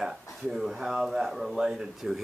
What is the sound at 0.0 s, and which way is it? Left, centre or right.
Speech, centre.